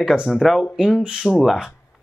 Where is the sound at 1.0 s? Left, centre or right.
Right.